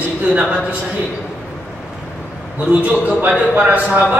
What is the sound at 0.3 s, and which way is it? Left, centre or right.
Speech, centre.